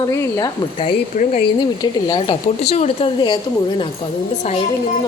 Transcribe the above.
അറിയില്ല, മിഠായി ഇപ്പോഴും കയ്യിൽ നിന്ന് വിട്ടിട്ടില്ല കേട്ടോ. പൊട്ടിച്ചു കൊടുത്തത് ദേഹത്ത് മുഴുവനാക്കും. അതുകൊണ്ട് സൈഡിൽ നിന്ന്.